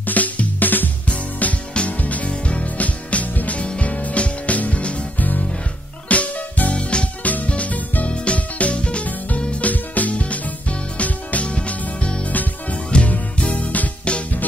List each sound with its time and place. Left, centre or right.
0.0 s music: left
6.0 s music: left
6.8 s music: left
7.2 s music: left